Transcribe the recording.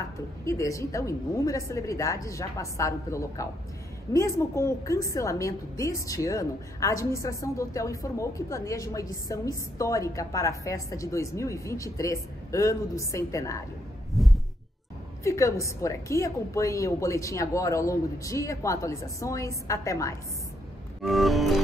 E desde então inúmeras celebridades já passaram pelo local. Mesmo com o cancelamento deste ano, a administração do hotel informou que planeja uma edição histórica para a festa de 2023, ano do centenário. Ficamos por aqui, acompanhem o boletim agora ao longo do dia com atualizações. Até mais!